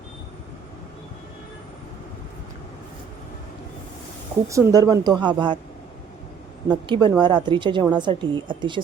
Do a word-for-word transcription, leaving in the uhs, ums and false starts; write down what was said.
खूप सुंदर बनतो हा भात, नक्की बनवा रात्रीच्या जेवणासाठी अतिशय.